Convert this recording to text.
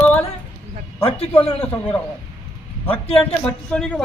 రావాలి, భక్తితోనైనా చదువు రావాలి. భక్తి అంటే భక్తితోని.